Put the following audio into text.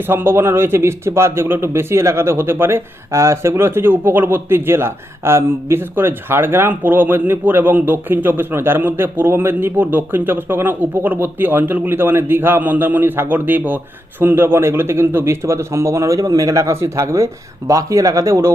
সম্ভাবনা রয়েছে বৃষ্টিপাত যেগুলো একটু বেশি এলাকাতে হতে পারে, সেগুলো হচ্ছে যে উপকূলবর্তী জেলা, বিশেষ করে ঝাড়গ্রাম, পূর্ব মেদিনীপুর এবং দক্ষিণ 24 পরগনা। যার মধ্যে পূর্ব মেদিনীপুর, দক্ষিণ 24 পরগনা উপকূলবর্তী অঞ্চলগুলিতে মানে দীঘা, মন্দারমণি, সাগরদ্বীপ ও সুন্দরবন, এগুলোতে কিন্তু বৃষ্টিপাতের সম্ভাবনা রয়েছে এবং মেঘলা আকাশই থাকবে। বাকি এলাকাতে।